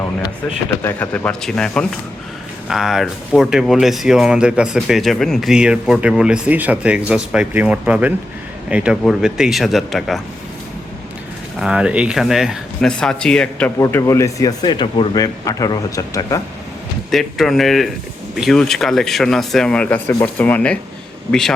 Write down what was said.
আছে, সেটা দেখাতে পারছি না এখন। আর পোর্টেবল এসিও আমাদের কাছে পেয়ে যাবেন, গ্রিয়ের পোর্টেবল এসি, সাথে exhaust pipe remote পাবেন, এটা পড়বে 23,000 টাকা। আর এইখানে সাচি একটা পোর্টেবল এসি আছে, এটা পড়বে 18,000 টাকা। 1.5 টনের হিউজ কালেকশন আছে আমার কাছে বর্তমানে, বিশাল।